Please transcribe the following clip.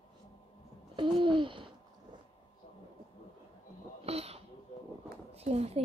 See my face.